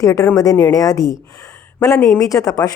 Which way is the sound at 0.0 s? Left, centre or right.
Left.